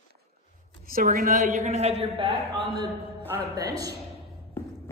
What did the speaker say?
So you're gonna have your back on a bench.